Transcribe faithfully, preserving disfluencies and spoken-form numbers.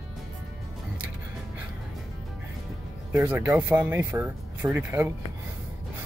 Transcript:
There's a GoFundMe for Fruity Pebbles.